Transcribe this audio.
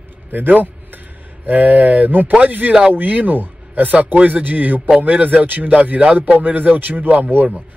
Entendeu? Não pode virar o hino essa coisa de o Palmeiras é o time da virada, o Palmeiras é o time do amor, mano.